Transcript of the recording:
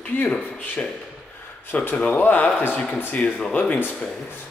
Beautiful shape. So to the left, as you can see, is the living space.